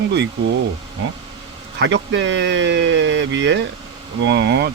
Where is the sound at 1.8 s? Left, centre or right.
Right.